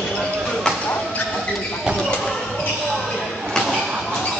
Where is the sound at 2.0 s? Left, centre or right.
Centre.